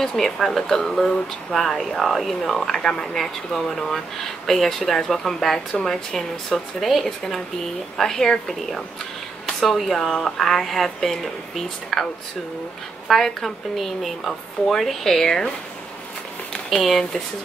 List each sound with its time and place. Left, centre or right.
0.0 s speech: centre
13.1 s speech: centre
16.8 s speech: centre